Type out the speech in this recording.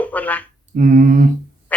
เพิ่นว่า อืม ไป